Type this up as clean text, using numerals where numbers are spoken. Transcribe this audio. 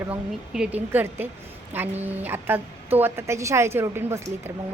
मग मी एडिटिंग करते. आणि आता तो आता त्याची शाळेची रुटीन बसली, तर मग.